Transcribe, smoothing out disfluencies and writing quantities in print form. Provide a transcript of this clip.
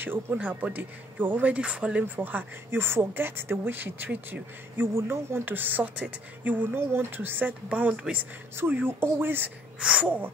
She open her body, you're already falling for her. You forget the way she treats you. You will not want to sort it. You will not want to set boundaries. So you always fall.